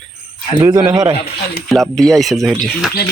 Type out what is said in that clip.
দুজনে হরাই লাভ দিয়ে আইছে জহির।